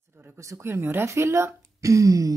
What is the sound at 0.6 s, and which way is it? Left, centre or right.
Speech, right.